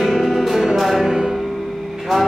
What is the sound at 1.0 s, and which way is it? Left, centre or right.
Music, centre.